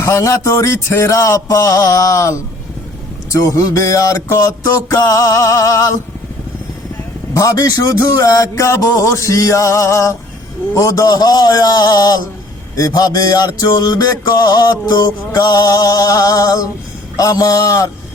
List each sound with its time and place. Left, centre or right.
0.0 s a man's voice: left
3.2 s music: left
7.3 s a man's voice: left
10.8 s music: left